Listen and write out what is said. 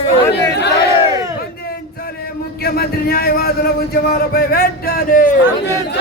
స్పందించాలి. ముఖ్యమంత్రి న్యాయవాదుల ఉద్యమాలపై వెంటనే.